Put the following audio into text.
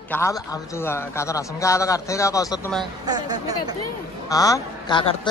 क्या अब तू का तो रसम क्या तो करते क्या कौन तुम्हें? हाँ क्या करते?